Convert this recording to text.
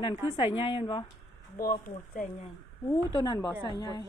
นั่นคือไส้ใหญ่แม่นบ่ บ่ พู้นไส้ใหญ่ อู้ ตัวนั้นบ่ไส้ใหญ่